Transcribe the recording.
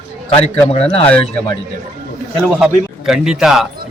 ಕಾರ್ಯಕ್ರಮಗಳನ್ನು ಆಯೋಜನೆ ಮಾಡಿದ್ದೇವೆ. ಕೆಲವು ಖಂಡಿತ.